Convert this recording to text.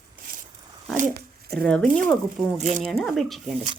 ആദ്യം റവന്യൂ വകുപ്പ് മുഖേനയാണ് അപേക്ഷിക്കേണ്ടത്.